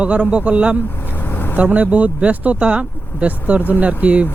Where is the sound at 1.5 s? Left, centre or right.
Right.